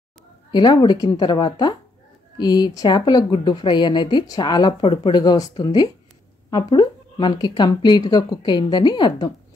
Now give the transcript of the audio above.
ఇలా ఉడికిన తర్వాత ఈ చేపల గుడ్డు ఫ్రై అనేది చాలా పొడి పొడిగా వస్తుంది. అప్పుడు మనకి కంప్లీట్గా కుక్ అయిందని అర్థం.